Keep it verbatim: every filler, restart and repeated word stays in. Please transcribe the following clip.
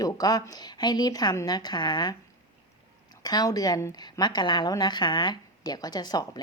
อยู่ก็ให้รีบทำนะคะ เข้าเดือนมกราแล้วนะคะ เดี๋ยวก็จะสอบ